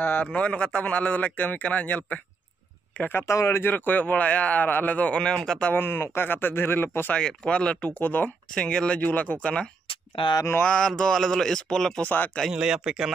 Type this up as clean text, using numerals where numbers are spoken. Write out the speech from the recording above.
ᱟᱨ ᱱᱚᱜᱼᱚᱭ ᱱᱚᱝᱠᱟ ᱛᱟᱵᱚᱱ ᱟᱞᱮ ᱫᱚᱞᱮ ᱠᱟᱹᱢᱤ ᱠᱟᱱᱟ, ᱧᱮᱞ ᱯᱮ᱾ ᱠᱟᱠᱟ ᱛᱟᱵᱚᱱ ᱟᱹᱰᱤ ᱡᱳᱨᱮ ᱠᱚᱭᱚᱜ ᱵᱟᱲᱟᱭᱟ᱾ ᱟᱨ ᱟᱞᱮ ᱫᱚ ᱚᱱᱮ ᱚᱱᱠᱟ ᱛᱟᱵᱚᱱ ᱱᱚᱝᱠᱟ ᱠᱟᱛᱮ ᱫᱷᱤᱨᱤ ᱞᱮ ᱯᱚᱥᱟᱜᱮᱫ ᱠᱚᱣᱟ, ᱞᱟᱹᱴᱩ ᱠᱚᱫᱚ ᱥᱮᱸᱜᱮᱞ ᱞᱮ ᱡᱩᱞ ᱟᱠᱚ ᱠᱟᱱᱟ᱾ ᱟᱨ ᱱᱚᱣᱟ ᱫᱚ ᱟᱞᱮ ᱫᱚᱞᱮ ᱤᱥᱯᱚᱞ ᱞᱮ ᱯᱚᱥᱟᱜ ᱟᱠᱟᱫ, ᱤᱧ ᱞᱟᱹᱭ ᱟᱯᱮ ᱠᱟᱱᱟ᱾